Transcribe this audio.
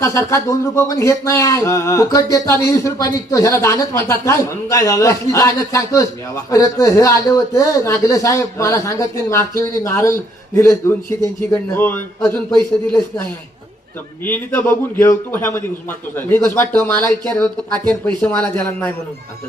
सारखा 2 रुपये पण घेत नाही आहे. हा, हा. फुकट देताना 20 रुपये निघतो, ह्याला दानच म्हणतात काय? म्हणून काय झालं? कसली दानच सांगतोस? यावा. परत हे आलं होतं नागले साहेब, मला सांगत नाही, मागच्या वेळी नारळ दिलेस 200 त्यांच्याकडनं. होय. अजून पैसे the less नाही आहे. तर मी तर बघून घेऊ, तू ह्यामध्ये घुस मारतो साहेब. मी कसं वाटतं, मला विचार होतो तात्याने पैसे मला द्यायला नाही म्हणून. आता.